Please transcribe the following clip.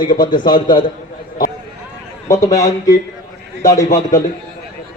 ಪಂದ್ಯ ಸಾಗ್ತಾ ಇದೆ. ಮತ್ತೊಮ್ಮೆ ಅಂಕಿತ್ ದಾಳಿ ಭಾಗದಲ್ಲಿ.